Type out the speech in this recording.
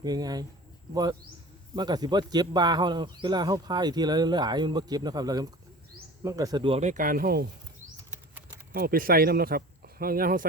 ง่ายๆบ่ มันก็สิบ่เจ็บบ่าเฮานะเวลาเฮาพายทีละหลายมันบ่เจ็บนะครับแล้ว มันก็สะดวกในการเฮา ไปใส่น้ำนะครับเฮายามเฮาใส่